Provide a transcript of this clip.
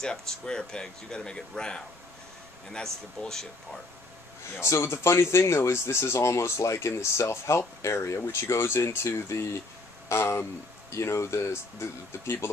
Accept square pegs. You got to make it round, and that's the bullshit part. You know? So the funny thing, though, is this is almost like in the self-help area, which goes into the, you know, the people.